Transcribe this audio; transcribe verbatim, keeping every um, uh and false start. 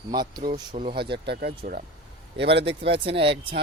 মাত্র ষোলো হাজার টাকা জোড়া। এবারে দেখতে পাচ্ছেন এক ঝাঁক।